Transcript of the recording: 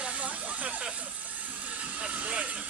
That's great, isn't it?